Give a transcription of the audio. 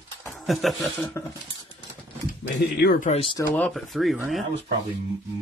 You were probably still up at 3, weren't you? I was probably.